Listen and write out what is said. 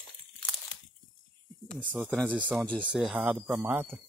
Essa transição de cerrado para mata.